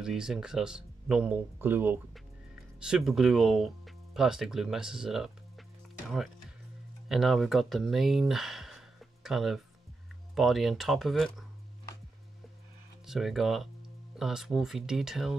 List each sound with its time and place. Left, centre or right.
0.0 s speech: centre
7.1 s speech: centre
13.0 s speech: centre